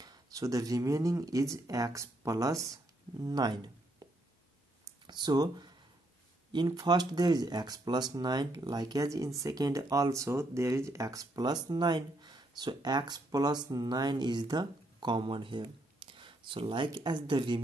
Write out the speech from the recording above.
So the remaining is x plus 9. So in first there is x plus 9, like as in second also there is x plus 9. So x plus 9 is the common here. So like as the